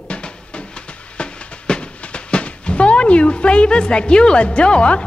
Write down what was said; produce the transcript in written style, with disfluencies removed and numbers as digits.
Four new flavors that you'll adore.